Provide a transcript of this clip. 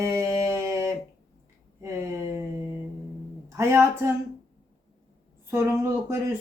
Hayatın sorumlulukları.